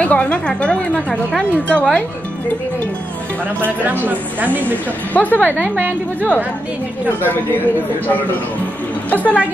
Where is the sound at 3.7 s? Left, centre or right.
Right.